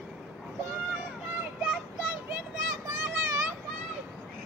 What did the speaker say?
जंगल गिरने वाला है।